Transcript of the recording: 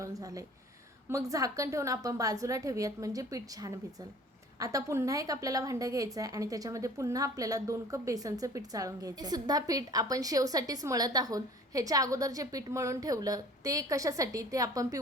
झालंय. मग झाकण ठेवून आपण बाजूला ठेवूयात, म्हणजे पीठ छान भिजल. आता पुन्हा एक आपल्याला भांडं घ्यायचं आहे आणि त्याच्यामध्ये पुन्हा आपल्याला 2 कप बेसनचं पीठ चाळून घ्यायचं आहे. सुद्धा पीठ आपण शेवसाठीच मळत आहोत. ह्याच्या अगोदर जे पीठ मळून ठेवलं ते कशासाठी, ते आपण.